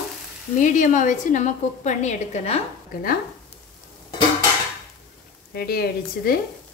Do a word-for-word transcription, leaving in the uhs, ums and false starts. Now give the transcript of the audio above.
மீடியமாக வச்சு நம்ம குக் பண்ணி எடுக்கலாம். எடுக்கலாம். ரெடி ஆகிடுச்சுது.